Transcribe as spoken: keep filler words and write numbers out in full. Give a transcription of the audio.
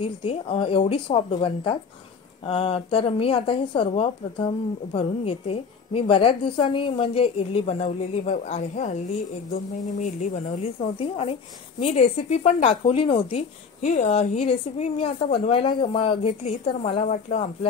ती एवढी सॉफ्ट बनतात. तर मी आता हे सर्व प्रथम भरून घेते. मी बऱ्याच दिवसांनी म्हणजे इडली बनवलेली आहे. हल्ली एक दोन महिने मी इडली बनवलीच नव्हती आणि मी रेसिपी पण दाखवली नव्हती. ही ही रेसिपी मी आता बनवायला घेतली तर मला वाटलं आपल्या.